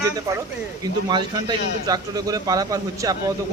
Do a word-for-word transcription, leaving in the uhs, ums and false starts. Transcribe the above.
যেতে পারো, কিন্তু মাঝখানটায় কিন্তু ট্রাক্টরে করে পারাপার হচ্ছে আপাতত।